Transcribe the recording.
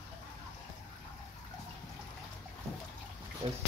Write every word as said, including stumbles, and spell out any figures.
بس.